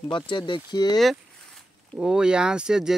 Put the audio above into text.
बच्चे देखिए वो यहाँ से।